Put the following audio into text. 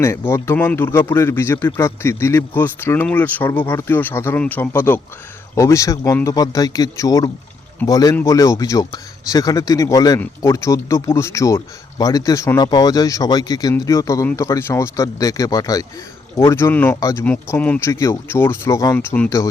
বর্ধমান দুর্গাপুরের বিজেপি প্রার্থী দিলীপ ঘোষ তৃণমূলের সর্বভারতীয় সাধারণ সম্পাদক অভিষেক বন্দ্যোপাধ্যায়কে চোর বলেন বলে অভিযোগ। সেখানে তিনি বলেন, ওর 14 পুরুষ চোর, বাড়িতে সোনা পাওয়া যায়, সবাইকে কেন্দ্রীয় তদন্তকারী সংস্থা ডেকে পাঠায়। ওর জন্য আজ মুখ্যমন্ত্রীকেও চোর স্লোগান শুনতে হচ্ছে।